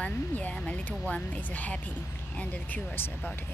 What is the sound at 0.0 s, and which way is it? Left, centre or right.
Speech, centre.